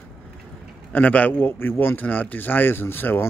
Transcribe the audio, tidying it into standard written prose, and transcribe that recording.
and about what we want and our desires and so on.